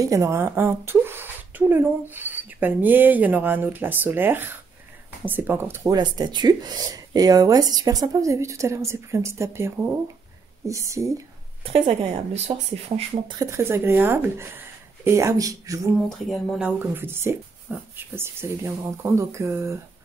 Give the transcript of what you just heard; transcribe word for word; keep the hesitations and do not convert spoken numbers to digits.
Il y en aura un, un tout, tout le long du palmier. Il y en aura un autre, la solaire. On ne sait pas encore trop, la statue. Et euh, ouais, c'est super sympa. Vous avez vu tout à l'heure, on s'est pris un petit apéro ici. Très agréable. Le soir, c'est franchement très, très agréable. Et ah oui, je vous montre également là-haut, comme je vous disais. Voilà, je sais pas si vous allez bien vous rendre compte. Donc, euh,